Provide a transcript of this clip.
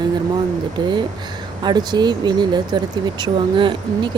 பயங்கரமாக வந்துட்டு அடித்து வெளியில் துரத்தி விட்டுருவாங்க. இன்றைக்கி.